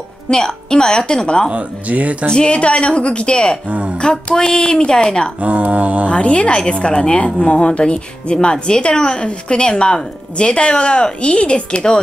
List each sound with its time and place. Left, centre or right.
0.3 s a woman's voice: centre
1.5 s speech: right
2.2 s a woman's voice: left
3.6 s speech: right
4.0 s a woman's voice: centre
5.4 s speech: right
6.0 s a woman's voice: left